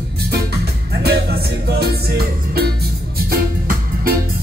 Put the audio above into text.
I never see come see.